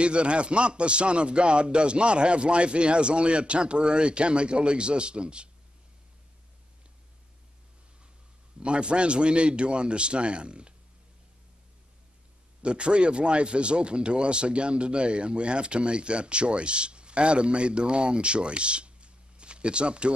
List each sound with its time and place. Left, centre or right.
0.0 s speech: right
8.5 s speech: right
12.6 s speech: right